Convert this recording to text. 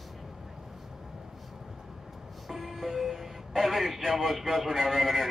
Hey, ladies and gentlemen, boys and girls, we're now arriving at